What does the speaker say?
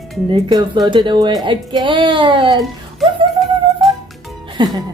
Nico floated away again.